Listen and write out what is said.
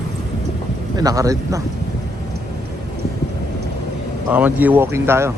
Ay, naka-red na. Baka mag-walking tayo.